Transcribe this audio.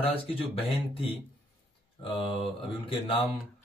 महाराज की जो बहन थी, अभी उनके नाम।